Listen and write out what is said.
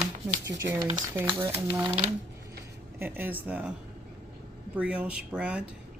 Mr. Jerry's favorite and mine. It is the brioche bread.